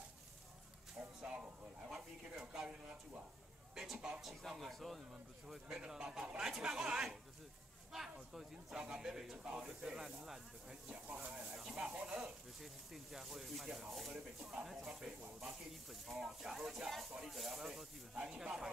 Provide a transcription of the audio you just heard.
红烧无好来，我米去要教你怎煮啊？买一包像有时候你们不是会看到那个来100块来，就是哦，都已经长霉了，或者是烂烂的开始腐烂了，然后有些店家会卖的很便宜，那种水果都基本哦，食好食好，大你就要不要说基本上，应该。